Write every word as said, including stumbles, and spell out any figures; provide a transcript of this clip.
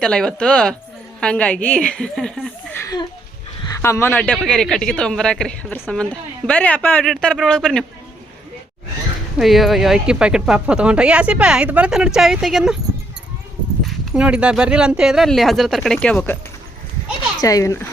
ಐತಲ್ಲ ಇವತ್ತು, ಹಂಗಾಗಿ ಅಮ್ಮನ ಅಡ್ಡಕ್ಕೆ ಹೋಗ್ಯಾರಿ ಕಟ್ಟಿಗೆ ತೊಗೊಂಬರಾಕ್ರಿ. ಅದ್ರ ಸಂಬಂಧ ಬರ್ರಿ. ಅಪ್ಪ ಅವ್ರು ಇಡ್ತಾರ, ಬರ್ರಿ ಒಳಗೆ ಬರ್ರಿ ನೀವು. ಅಯ್ಯೋ ಅಯ್ಯೋ, ಅಕ್ಕಿ ಪ್ಯಾಕೆಟ್ ಪಾಪ ತೊಗೊಂಡ್ರ. ಯಾಸಿಪ ಇದು ಬರುತ್ತೆ ನೋಡಿ, ಚಾವಿ ತೆಗಿಯನ್ನ ನೋಡಿದ. ಬರ್ಲಿಲ್ಲ ಅಂತ ಹೇಳಿದ್ರೆ ಅಲ್ಲಿ ಹಜರತರ ಕಡೆ ಕೇಳ್ಬೇಕು ಚಾವಿನ.